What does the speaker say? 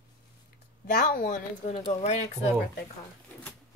That one is going to go right next to the birthday card.